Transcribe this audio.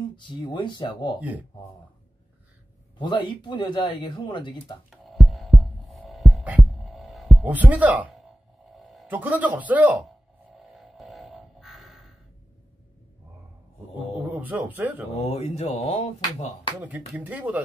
김지원 씨하고 예. 보다 이쁜 여자에게 흥분한 적이 있다. 없습니다. 저 그런 적 없어요. 없어요, 저는. 인정. 통과. 저는 김태희보다.